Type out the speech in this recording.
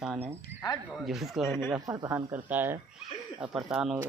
है जो उसको हमेशा परेशान करता है और परेशान।